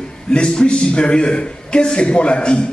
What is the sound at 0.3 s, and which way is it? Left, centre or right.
A man's voice, left.